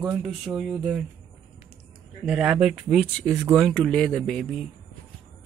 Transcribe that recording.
Going to show you the rabbit which is going to lay the baby.